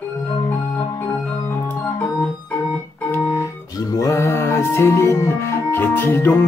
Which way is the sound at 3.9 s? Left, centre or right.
Left.